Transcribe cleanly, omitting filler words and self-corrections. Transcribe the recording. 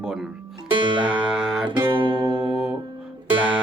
บน ลาโด ลา